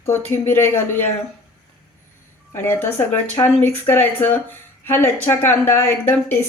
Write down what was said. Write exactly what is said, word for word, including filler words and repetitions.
कोथिंबीरही घालूया आणि आता सगळं छान मिक्स करायचं. हा लच्छा कांदा एकदम टेस्टी.